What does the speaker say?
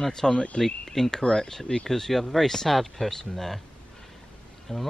Anatomically incorrect because you have a very sad person there, and I'm